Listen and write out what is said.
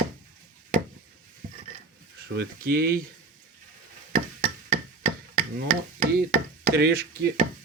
Швидкий. Ну і трішки.